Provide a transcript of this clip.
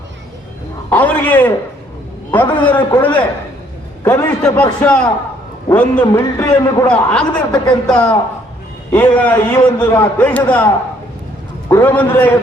ಅವರಿಗೆ ಭದ್ರತೆಯನ್ನು ಕೊಡದೆ ಕನಿಷ್ಠ ಪಕ್ಷ ಒಂದು ಮಿಲಿಟರಿಯನ್ನು ಕೂಡ ಆಗದೆ ಇರ್ತಕ್ಕಂಥ ಈಗ ಈ ಒಂದು ದೇಶದ ಗೃಹ ಮಂತ್ರಿ.